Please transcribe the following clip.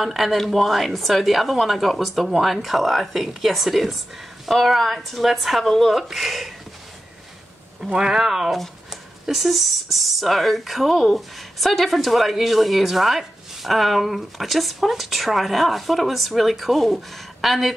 And then wine. So the other one I got was the wine color, I think. Yes, it is. All right, let's have a look. Wow. This is so cool. So different to what I usually use, right? I just wanted to try it out. I thought it was really cool. And